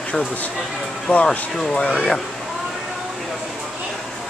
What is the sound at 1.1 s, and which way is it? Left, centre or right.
Speech, left.